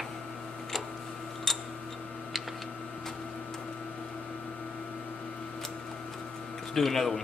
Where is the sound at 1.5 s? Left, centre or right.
Centre.